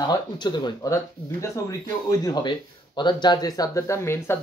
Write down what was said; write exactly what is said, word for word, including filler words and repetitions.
হয় উচ্চতর গণিত, অর্থাৎ দুইটা পরীক্ষা ওই দিন হবে। অর্থাৎ যার যে সাবজেক্টটা মেইন সাবজেক্ট।